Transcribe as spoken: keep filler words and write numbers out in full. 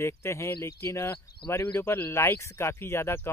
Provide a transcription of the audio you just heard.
देखते हैं, लेकिन हमारे वीडियो पर लाइक्स काफ़ी ज़्यादा कम।